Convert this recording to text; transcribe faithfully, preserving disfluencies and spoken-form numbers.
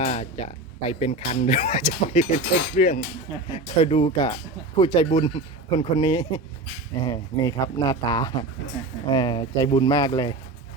จะไปเป็นคันหรือว่าจะไปเป็นแค่เครื่อง คอยดูกับผู้ใจบุญคนคนนี้ เออนี่ครับหน้าตา เออใจบุญมากเลย